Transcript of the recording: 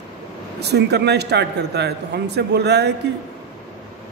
Swim करना start करता है। तो हमसे बोल रहा है कि।